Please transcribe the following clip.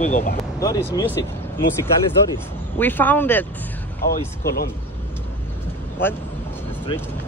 We go back. Doris music. Musicales Doris. We found it. Oh, it's Colón. What? The street.